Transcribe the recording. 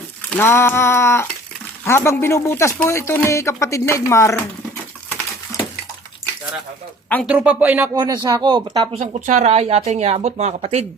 Na habang binubutas po ito ni kapatid na Edmar, ang tropa po ay nakuha ng sako. Tapos ang kutsara ay ating iabot, mga kapatid.